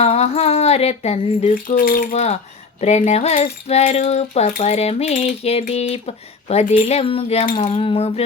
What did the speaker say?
హారతందుకోవా ప్రణవస్వరూప పరమేశ దీప పదిలం గమమ్ము.